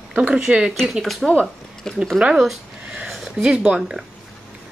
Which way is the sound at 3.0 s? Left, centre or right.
Centre.